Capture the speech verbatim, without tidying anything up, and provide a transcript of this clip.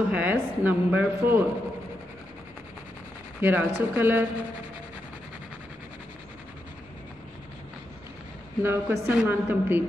Has number four. Here also color. Now question one complete.